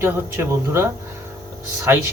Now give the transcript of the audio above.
এটা হচ্ছে বন্ধুরা সাইজ।